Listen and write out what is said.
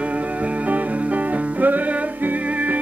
Perchè.